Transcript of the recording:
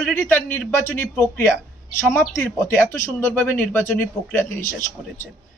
Already তার নির্বাচনী প্রক্রিয়া সমাপ্তির পথে, এত সুন্দরভাবে নির্বাচনী প্রক্রিয়া তিনি শেষ করেছেন।